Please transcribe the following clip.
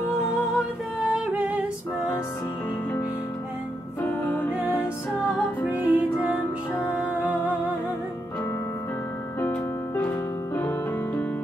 Lord there is mercy and fullness of redemption.